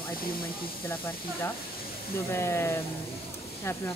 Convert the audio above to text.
Ai primi momenti della partita, dove nella prima